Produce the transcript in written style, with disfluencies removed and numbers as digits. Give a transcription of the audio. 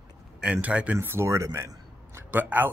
and type in Florida men. But out